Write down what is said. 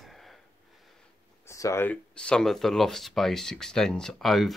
So some of the loft space extends over.